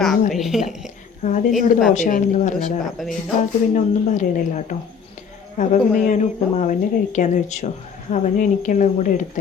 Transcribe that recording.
പറയണില്ല. ആദ്യം എന്നോട് ദോശയാണെന്ന് പറഞ്ഞതാണ്. അപ്പോൾ ആൾക്ക് പിന്നെ ഒന്നും പറയണില്ല കേട്ടോ. അപ്പോൾ പിന്നെ ഞാൻ ഉപ്പുമാവന്നെ കഴിക്കാമെന്ന് വെച്ചു. അവനും എനിക്കുള്ളതും കൂടെ എടുത്ത്.